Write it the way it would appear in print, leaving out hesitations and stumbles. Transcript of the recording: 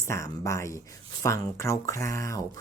3 ใบ ฟังคร่าวๆ